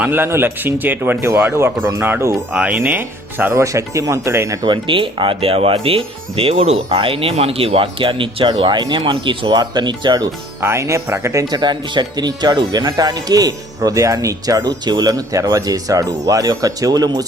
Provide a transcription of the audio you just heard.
మనలను లక్షించేటువంటి వాడు ఒకడున్నాడు. ఆయనే సర్వశక్తిమంతుడైనటువంటి ఆ దేవాది దేవుడు. ఆయనే మనకి వాక్యాన్ని ఇచ్చాడు, ఆయనే మనకి సువార్తనిచ్చాడు, ఆయనే ప్రకటించటానికి శక్తినిచ్చాడు, వినటానికి హృదయాన్ని ఇచ్చాడు, చెవులను తెరవజేశాడు. వారి యొక్క చెవులు మూసి.